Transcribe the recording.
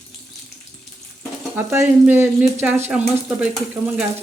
आता हे मिरच्या अशा मस्तपैकी खमंग.